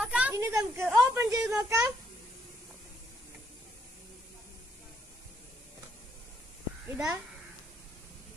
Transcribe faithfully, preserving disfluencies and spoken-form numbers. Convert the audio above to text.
ഇനി നമുക്ക് ഓപ്പൺ ചെയ്ത് നോക്കാം. ഇതാ.